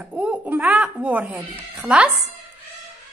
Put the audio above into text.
ومع were هذه. خلاص.